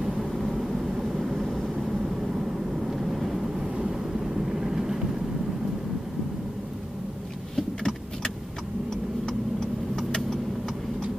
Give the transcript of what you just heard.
(no speech)